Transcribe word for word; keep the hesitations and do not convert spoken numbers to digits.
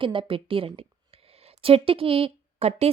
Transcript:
కింద పెట్టిరండి. చెట్టుకి కట్టి.